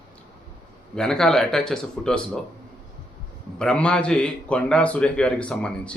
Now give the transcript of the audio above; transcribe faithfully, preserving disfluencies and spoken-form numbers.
వెనకాల అటాచ్ చేసే ఫొటోస్లో బ్రహ్మాజీ కొండా సురేఖ గారికి సంబంధించి.